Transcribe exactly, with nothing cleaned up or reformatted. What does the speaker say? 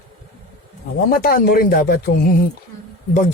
Ah, mamataan mo rin dapat kung bag.